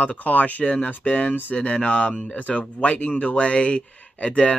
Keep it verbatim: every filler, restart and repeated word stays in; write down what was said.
The caution uh, spins, and then um, it's a lightning delay, and then.